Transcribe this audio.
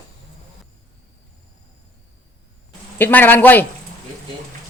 ติดไหมนะบ้านกล้วย ติดติด